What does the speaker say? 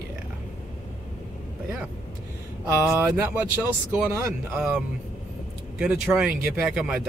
Yeah. But yeah. Not much else going on. Gonna try and get back on my